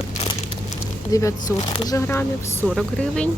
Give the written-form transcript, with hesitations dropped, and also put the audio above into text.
900 вже грамів, 40 гривень.